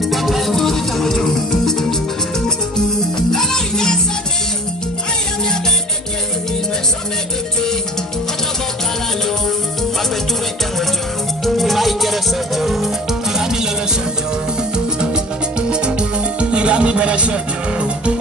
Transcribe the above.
Irami bere sojo.